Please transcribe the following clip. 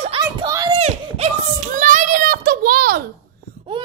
I caught it! It slided off the wall. Oh.